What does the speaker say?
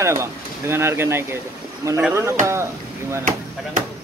Gimana Bang? Dengan harga naik itu? Menurun apa gimana?